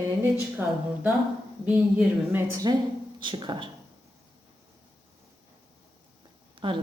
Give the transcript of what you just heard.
Ne çıkar burada? 1020 metre çıkar.